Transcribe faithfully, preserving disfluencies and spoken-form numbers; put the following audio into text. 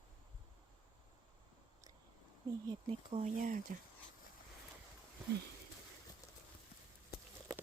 มีเห็ดในกอหญ้าจ้ะ นี่